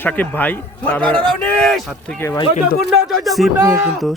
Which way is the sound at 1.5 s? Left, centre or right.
Centre.